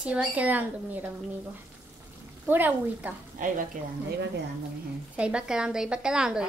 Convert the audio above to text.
Así va quedando, miren, amigos. Pura agüita. Ahí va quedando, ahí va quedando, mi gente. Ahí va quedando, ahí va quedando.